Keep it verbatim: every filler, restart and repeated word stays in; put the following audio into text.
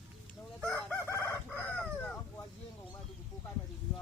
လုံးလဲတော့ကတော့ဖြစ်တဲ့ကောင်ကအောက်ကရင်းကုန်မဲ့အတူတူပိုးကိုက်မဲ့အတူတူ။